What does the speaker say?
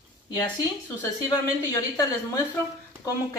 Y así sucesivamente, y ahorita les muestro cómo